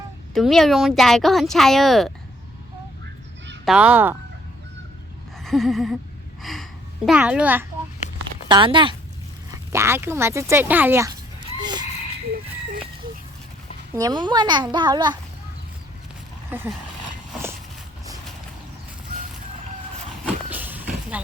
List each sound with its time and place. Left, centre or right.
0.3 s speech: centre
3.7 s speech: centre
5.4 s a sound: centre
6.4 s a child's voice: centre
11.6 s a sound: centre
13.9 s speech: centre
16.5 s speech: centre
20.2 s vehicle: centre